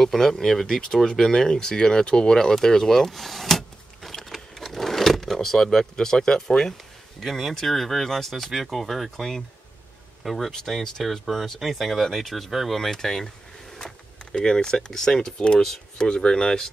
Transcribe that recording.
Open up, and you have a deep storage bin there. You can see you got another 12-volt outlet there as well. That will slide back just like that for you. Again, the interior is very nice in this vehicle, very clean. No rips, stains, tears, burns, anything of that nature. It's very well maintained. Again, same with the floors. Floors are very nice.